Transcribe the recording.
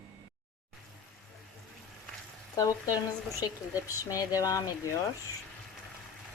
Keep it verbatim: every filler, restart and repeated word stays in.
Tavuklarımız bu şekilde pişmeye devam ediyor.